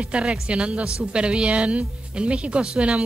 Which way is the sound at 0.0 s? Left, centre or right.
Centre.